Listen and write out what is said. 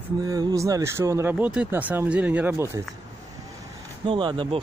Узнали, что он работает, на самом деле не работает. Ну ладно, бог.